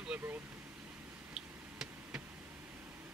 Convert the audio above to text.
Liberal.